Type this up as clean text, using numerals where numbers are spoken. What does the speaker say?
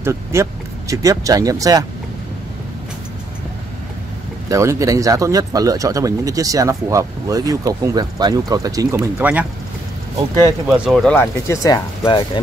Trực tiếp trải nghiệm xe để có những cái đánh giá tốt nhất và lựa chọn cho mình những cái chiếc xe nó phù hợp với cái nhu cầu công việc và nhu cầu tài chính của mình các bác nhé. Ok, thì vừa rồi đó là những cái chia sẻ về cái.